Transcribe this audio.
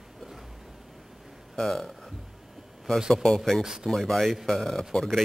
First of all, thanks to my wife for great.